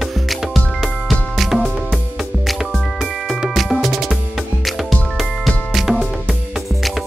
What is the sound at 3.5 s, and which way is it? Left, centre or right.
Music, centre.